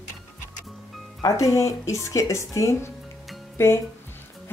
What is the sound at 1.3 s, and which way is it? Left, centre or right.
Speech, left.